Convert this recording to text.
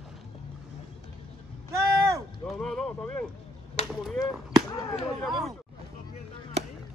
No, está bien. Son como 10.